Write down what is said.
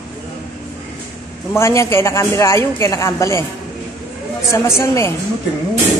Nung makanyan, kaya na kami rayu, kaya na kami bale. Samasan me. Ano, tingnan mu?